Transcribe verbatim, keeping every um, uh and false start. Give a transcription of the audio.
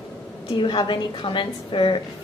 Do you have any comments for